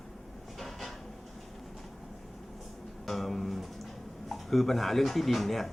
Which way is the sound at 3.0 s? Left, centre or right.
Centre.